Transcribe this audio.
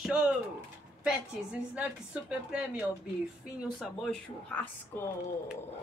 Show! Pets Snack Super Premium, bifinho sabor churrasco.